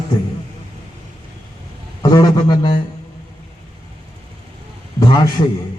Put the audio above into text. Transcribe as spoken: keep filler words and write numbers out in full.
അതോടൊപ്പം തന്നെ ഭാഷയെ.